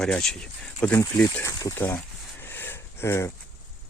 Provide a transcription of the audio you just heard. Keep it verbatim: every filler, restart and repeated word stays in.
Гарячий. Один пліт тут е,